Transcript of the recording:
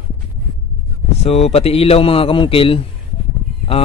So pati ilaw mga kamungkil,